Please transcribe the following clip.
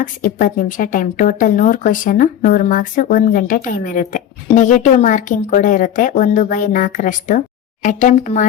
20 ನಿಮಿಷ time. Total 100 question, 100 marks, 1 ಗಂಟೆ time ಇರುತ್ತೆ. ನೆಗೆಟಿವ್ ಮಾರ್ಕಿಂಗ್ ಕೂಡ ಇರುತ್ತೆ, 1/4ರಷ್ಟು. ಅಟೆಂಪ್ಟ್.